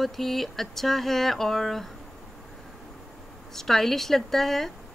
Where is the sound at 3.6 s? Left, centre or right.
Centre.